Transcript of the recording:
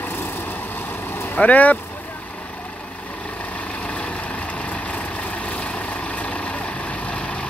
अरे।